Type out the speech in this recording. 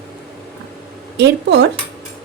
এরপর।